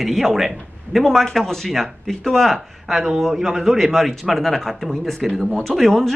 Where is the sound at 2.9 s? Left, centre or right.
Centre.